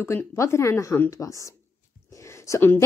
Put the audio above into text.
Wat er aan de hand was. Ze ontdekten.